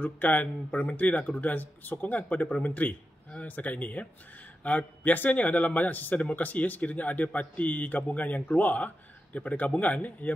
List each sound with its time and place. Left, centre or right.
0.0 s speech: left